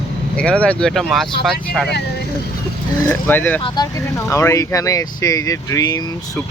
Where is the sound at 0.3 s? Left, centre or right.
Centre.